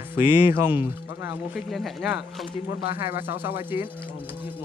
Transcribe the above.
Phí không. Bác nào mua kích liên hệ nhá, 0943236639.